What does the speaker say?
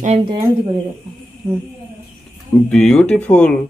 ଏମିତି ଏମିତି କରି ଦେଖ। ବ୍ୟୁଟିଫୁଲ।